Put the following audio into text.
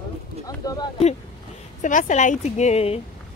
Se pa sèl Ayiti gen.